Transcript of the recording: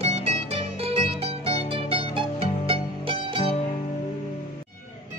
(no speech)